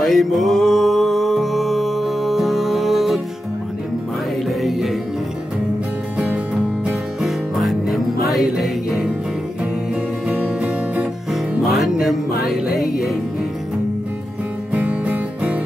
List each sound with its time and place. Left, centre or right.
0.0 s music: centre
4.5 s music: centre
6.1 s music: centre
10.2 s music: centre
11.6 s music: centre
14.7 s music: right